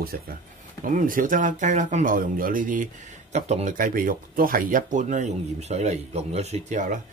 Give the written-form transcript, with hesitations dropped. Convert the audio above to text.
食噶。咁唔少得啦，雞啦，今日我用咗呢啲急凍嘅雞髀肉，都係一般咧，用鹽水嚟溶咗雪之後啦。